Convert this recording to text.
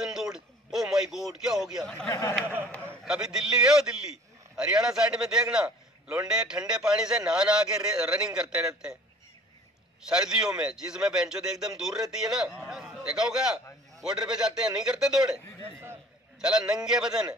दौड़, ओ my God क्या हो गया। कभी दिल्ली गए हो? दिल्ली हरियाणा साइड में देखना, लोंडे ठंडे पानी से नहा नहा के रनिंग करते रहते हैं सर्दियों में, जिसमें बेंचो एकदम दूर रहती है ना, देखा होगा बॉर्डर पे जाते हैं, नहीं करते दौड़े, चला नंगे बदन।